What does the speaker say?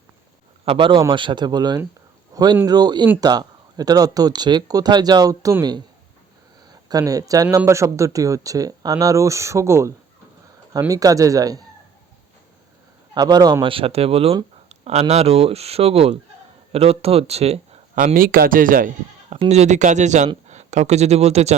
আবারও আমার সাথে বলেন, হোয়েনরো ইনতা, এটার অর্থ হচ্ছে কোথায় যাও তুমি। এখানে 4 নম্বর শব্দটি হচ্ছে আনারো সগোল, আমি কাজে যাই। আবারও আমার সাথে বলুন, আনারো সগোল, এর অর্থ হচ্ছে আমি কাজে যাই। আপনি যদি কাজে যান, কাউকে যদি বলতে চান।